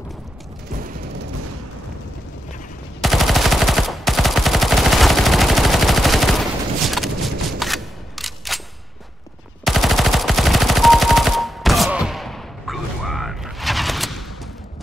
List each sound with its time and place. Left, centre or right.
3.0 s machine gun: centre
6.9 s single-lens reflex camera: centre
9.7 s machine gun: centre